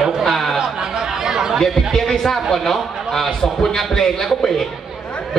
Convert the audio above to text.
เดี๋ยวพี่เปียกให้ทราบก่อนเนาะสองผลงานเพลงแล้วก็เบรก